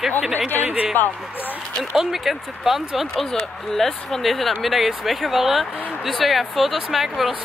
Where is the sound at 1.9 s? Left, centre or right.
Centre.